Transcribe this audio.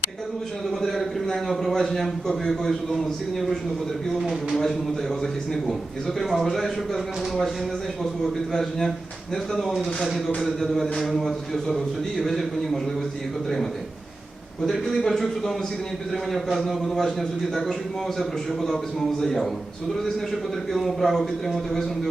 Яка долучена до матеріалів кримінального провадження, копію якої судовому засіданні вручено потерпілому, обвинуваченому та його захиснику. І, зокрема, вважає, що вказане обвинувачення не знайшло свого підтвердження, не встановлені достатні докази для доведення винуватості особи в суді і вичерпані можливості їх отримати. Потерпілий Барчук в судовому засіданні підтримання вказаного обвинувачення в суді також відмовився, про що подав письмову заяву. Суд, роз'яснивши потерпілому право підтримати висунуте